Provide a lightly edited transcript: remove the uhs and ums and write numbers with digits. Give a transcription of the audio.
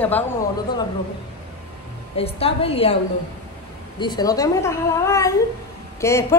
Papá como dobló toda la ropa. Está peleando. Dice, no te metas a lavar, que después.